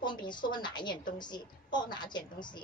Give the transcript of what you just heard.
方便說哪樣東西，播哪樣東西。